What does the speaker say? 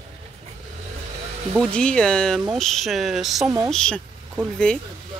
Body manche sans manche, col V.